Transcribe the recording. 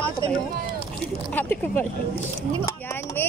Ate mo? Ate ko ba yun? Yan, may.